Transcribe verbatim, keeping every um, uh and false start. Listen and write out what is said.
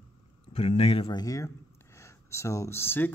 Put a negative right here. So six.